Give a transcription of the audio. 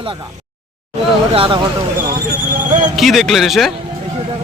এলাকা। মোটামুটি আধা ঘন্টার মতো হবে। কি দেখলেন এসে?